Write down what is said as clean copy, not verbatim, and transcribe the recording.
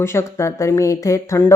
शकता. तर मी इथे थंड.